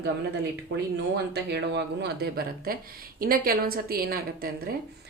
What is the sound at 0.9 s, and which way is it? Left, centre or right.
A woman's voice, right.